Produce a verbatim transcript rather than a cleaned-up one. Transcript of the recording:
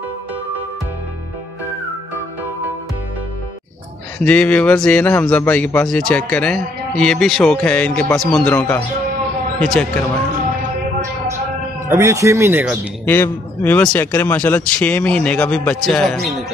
जी viewers, ये ना हमज़ा भाई के पास ये चेक करें, ये भी शौक है इनके पास मुंदरों का, ये चेक करवाएं। अभी ये छः महीने का भी है। ये व्यूअर्स चेक करें, माशाल्लाह छः महीने का भी बच्चा है।